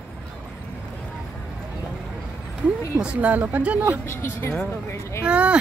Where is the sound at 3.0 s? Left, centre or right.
Right.